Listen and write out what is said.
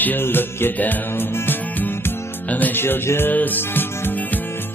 She'll look you down, and then she'll just.